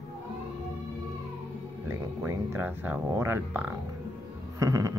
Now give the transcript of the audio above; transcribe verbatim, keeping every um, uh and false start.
Le encuentra sabor al pan.